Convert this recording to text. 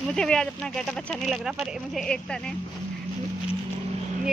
मुझे भी आज अपना गेटअप अच्छा नहीं लग रहा, पर मुझे एकता ने ये।